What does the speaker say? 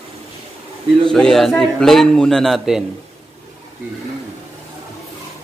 So yan, i-plain muna natin.